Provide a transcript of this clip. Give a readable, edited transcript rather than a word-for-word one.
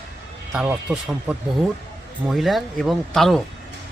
তার অর্থ সম্পদ বহুত মহিলার এবং তারও।